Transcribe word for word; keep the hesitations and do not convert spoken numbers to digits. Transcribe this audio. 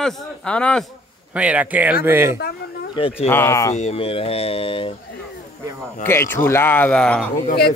Vámonos. Mira, Kelvin. Qué chido ah. Así, mira. Eh. Qué chulada.